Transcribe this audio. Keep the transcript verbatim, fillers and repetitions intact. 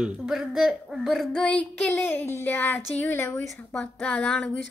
ഉപദ്ര ഉപദ്രവിക്കല് ഇല്ല, ചെയ്യൂല ഗുയ്സ്. അപ്പൊ അത് അതാണ് ഗുയ്സ്.